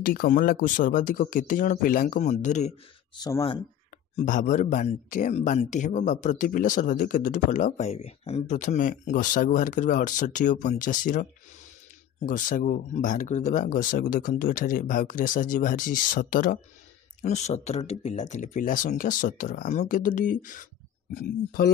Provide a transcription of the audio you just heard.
କମଲାକୁ ସର୍ବାଧିକ କେତେ ଜଣ ପିଲାଙ୍କ ମଧ୍ୟରେ ସମାନ ଭାବରେ ବାଣ୍ଟି ହେବ ବା ପ୍ରତି ପିଲା ସର୍ବାଧିକ କେତୋଟି ଫଳ ପାଇବେ? ଆମେ ପ୍ରଥମେ ଗସାଗୁ ବାହାର କରିବା। 68 ଓ 85ର ଗସାଗୁ ବାହାର କରିଦେବା। ଗସାଗୁ ଦେଖନ୍ତୁ, ଏଠାରେ ଭାଗକ୍ରିୟା ସାହାଯ୍ୟ ବାହାରିଛି 17। ତେଣୁ 17ଟି ପିଲା ଥିଲେ, ପିଲା ସଂଖ୍ୟା 17। ଆମକୁ କେତୋଟି ଫଳ?